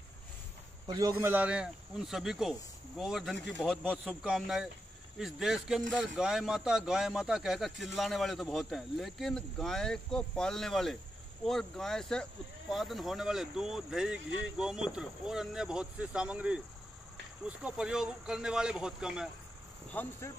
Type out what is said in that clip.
प्रयोग में ला रहे हैं, उन सभी को गोवर्धन की बहुत बहुत शुभकामनाएं। इस देश के अंदर गाय माता गाय माता कहकर चिल्लाने वाले तो बहुत हैं, लेकिन गाय को पालने वाले और गाय से उत्पादन होने वाले दूध, दही, घी, गोमूत्र और अन्य बहुत सी सामग्री उसको प्रयोग करने वाले बहुत कम हैं। हम सिर्फ।